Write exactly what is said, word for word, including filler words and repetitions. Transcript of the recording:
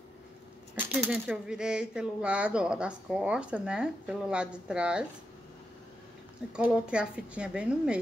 Aqui, gente, eu virei pelo lado, ó, das costas, né? Pelo lado de trás. E coloquei a fitinha bem no meio.